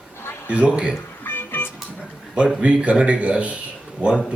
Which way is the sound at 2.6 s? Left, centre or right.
Right.